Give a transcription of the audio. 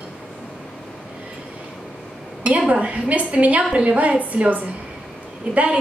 Небо вместо меня проливает слезы и дарит.